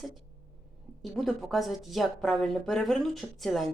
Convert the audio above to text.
І буду показувати, як правильно перевернути, щоб ціленько.